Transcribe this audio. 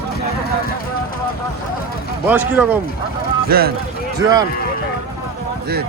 বয়স কিরকম? জুয়ান। জি।